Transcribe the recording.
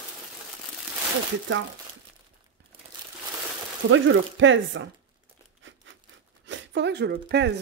Oh putain. Faudrait que je le pèse. Faudrait que je le pèse.